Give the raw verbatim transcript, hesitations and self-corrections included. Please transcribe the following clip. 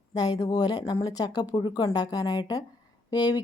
ഇതാ ഇതുപോലെ നമ്മൾ ചക്ക പുഴുക്കുണ്ടാക്കാനായിട്ട് വേവി.